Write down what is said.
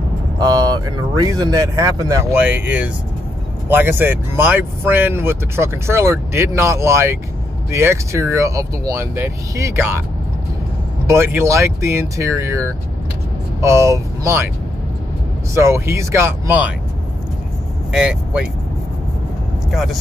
And the reason that happened that way is, like I said, my friend with the truck and trailer did not like the exterior of the one that he got, but he liked the interior of mine. So he's got mine. And wait, God, this